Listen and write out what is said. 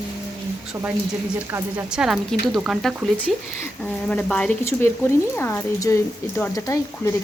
সবাই নিজের নিজের কাজে যাচ্ছে। আর আমি কিন্তু দোকানটা খুলেছি, মানে বাইরে কিছু বের করিনি, আর এই যে এই দরজাটাই খুলে রেখে।